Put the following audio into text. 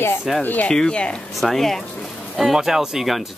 Yeah, the cube, same. Yeah. And what else are you going to